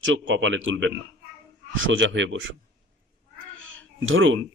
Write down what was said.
চোখ কপালে তুলবেন না, সোজা হয়ে বসুন। ধরুন।